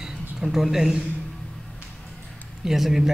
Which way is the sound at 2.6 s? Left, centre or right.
Centre.